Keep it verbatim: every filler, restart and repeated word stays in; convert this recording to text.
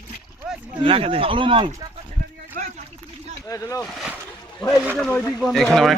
কালো মাল। এখানে অনেক।